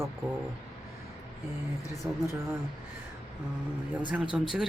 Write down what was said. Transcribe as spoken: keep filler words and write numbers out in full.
같고, 예, 그래서 오늘은 어, 영상을 좀 찍으.